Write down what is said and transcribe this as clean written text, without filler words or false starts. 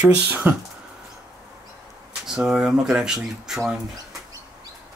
So I'm not going to actually try and